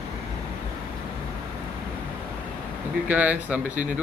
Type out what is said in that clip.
Oke guys, sampai sini dulu.